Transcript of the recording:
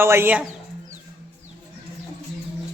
અહીંયા.